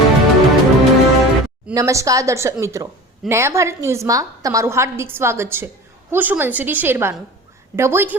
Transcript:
નમસ્કાર દર્શક મિત્રો, નયા ભારત ન્યૂઝમાં તમારું હાર્દિક સ્વાગત છે. હું છું મંસૂરી શેરબાનુ. ડભોઈથી.